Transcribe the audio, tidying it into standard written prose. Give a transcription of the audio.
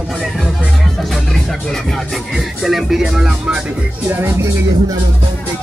Como le luce esa sonrisa con la mate, que la envidia no la mate. Si la ves bien, ella es una bombón de.